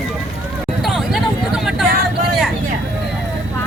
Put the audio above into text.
இல்லைன்னா விட்டுருக்க மாட்டோம்.